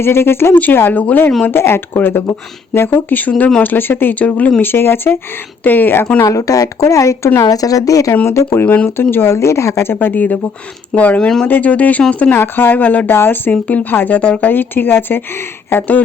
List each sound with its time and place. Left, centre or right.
0.0 s a woman's voice: left
1.5 s a woman's voice: left
4.7 s a woman's voice: left
6.2 s speech: left
7.4 s speech: left
8.6 s speech: left
9.0 s a woman's voice: left